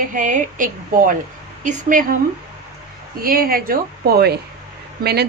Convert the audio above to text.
है एक बॉल, इसमें हम ये है जो पोहे मैंने।